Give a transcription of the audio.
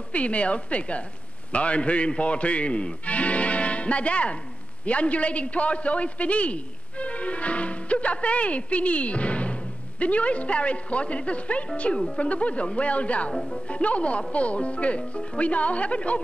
Female figure. 1914. Madame, the undulating torso is fini. Tout à fait fini. The newest Paris corset is a straight tube from the bosom well down. No more full skirts. We now have an